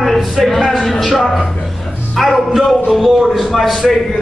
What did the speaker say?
And say, Pastor Chuck, I don't know the Lord as my Savior.